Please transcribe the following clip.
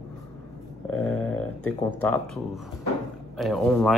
ter contato online.